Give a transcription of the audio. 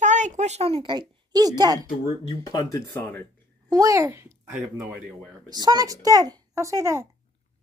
Sonic, where's Sonic? He's dead. You punted Sonic. Where? I have no idea where. But Sonic's dead. I'll say that.